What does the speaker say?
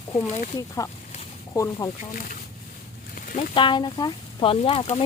คุมไว้ที่เขา โคนของเขานะ ไม่ตายนะคะ ถอนหญ้าก็ไม่